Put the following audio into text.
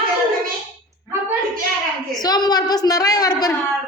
किती आराम केला? सोमवारपासून रविवारपर्यंत.